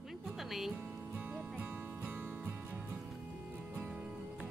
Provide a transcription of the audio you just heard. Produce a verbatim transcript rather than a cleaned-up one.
Neng, punten, Neng. Iya, Teh.